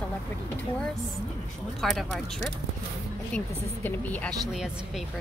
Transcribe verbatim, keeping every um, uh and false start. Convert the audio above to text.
Celebrity tours, part of our trip. I think this is going to be Ashlea's favorite.